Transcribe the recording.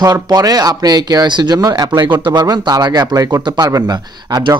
পরে আপনি এই কেওয়াইসির জন্য অ্যাপ্লাই করতে পারবেন, তার আগে অ্যাপ্লাই করতে পারবেন না। আর যখন